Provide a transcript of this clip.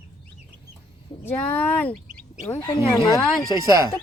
Diyan. Uy, kanyaman. Isa-isa.